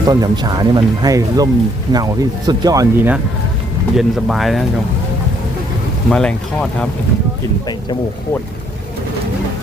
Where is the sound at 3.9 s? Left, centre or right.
Centre.